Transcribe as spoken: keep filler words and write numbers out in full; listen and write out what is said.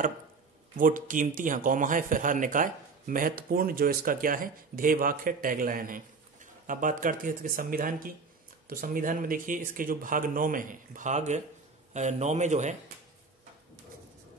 Vote कीमती, यहाँ comma है, फिर हर निकाय महत्वपूर्ण, जो इसका क्या है, ध्येय वाक्य है, टैगलाइन है। अब बात करते हैं इसके संविधान की। तो संविधान में देखिए इसके जो भाग नौ में है, भाग नौ में जो है।